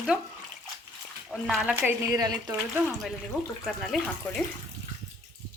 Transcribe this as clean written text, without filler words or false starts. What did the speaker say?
ಒಂದು ನಾಲ್ಕೈದು ನೀರಲ್ಲಿ ತೊಳೆದು ಆಮೇಲೆ ನೀವು ಕುಕ್ಕರ್ನಲ್ಲಿ ಹಾಕ್ಕೊಳ್ಳಿ.